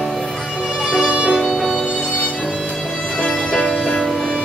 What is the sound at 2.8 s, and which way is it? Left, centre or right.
Music, centre.